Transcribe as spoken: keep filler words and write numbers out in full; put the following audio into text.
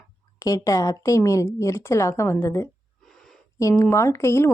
கேட்ட அத்தை மேல் எரிச்சலாக வந்தது. என் வாழ்க்கையில்.